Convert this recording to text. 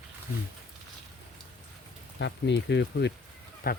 ครับนี่คือพืชผัก